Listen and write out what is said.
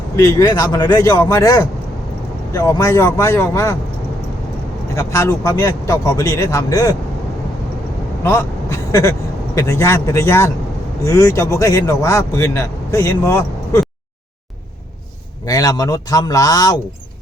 ลี้อยู่ในถ้ำหั่นล่ะเด้อ อย่าออกมาเด้อ อย่าออกมา อย่าออกมา อย่าออกมา นะครับ พาลูกพาเมียเจ้าเข้าไปลี้ในถ้ำเด้อ เนาะ เป็นตาย้าน เป็นตาย้าน เออ เจ้าบ่เคยเห็นดอกว่าปืนน่ะ เคยเห็นบ่ ไงล่ะมนุษย์ถ้ำลาว